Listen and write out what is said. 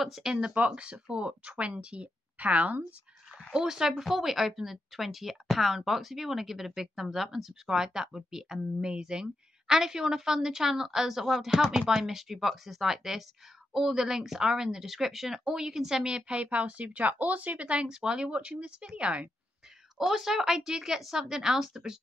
What's in the box for £20. Also, before we open the £20 box, if you want to give it a big thumbs up and subscribe, that would be amazing. And if you want to fund the channel as well to help me buy mystery boxes like this, all the links are in the description, or you can send me a PayPal super chat or super thanks while you're watching this video. Also, I did get something else that was